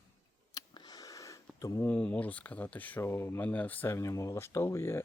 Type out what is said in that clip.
Тому можу сказати, що мене все в ньому влаштовує.